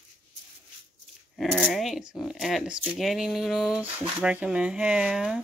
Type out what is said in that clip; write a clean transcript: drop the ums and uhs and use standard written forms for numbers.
Alright, so add the spaghetti noodles. Just break them in half.